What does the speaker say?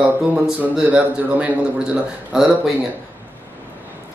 2 months வந்து வேறு டொமைனுக்கு வந்து பிடிச்சிடலாம், அதெல்லாம் போய்ங்க.